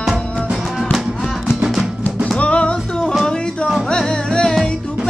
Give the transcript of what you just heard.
Son tus ojitos verdes y tu